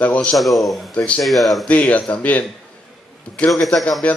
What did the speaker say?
Está Gonzalo Teixeira de Artigas también. Creo que está cambiando.